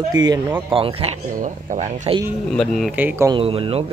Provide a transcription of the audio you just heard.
Kia nó còn khác nữa. Các bạn thấy mình, cái con người mình nó.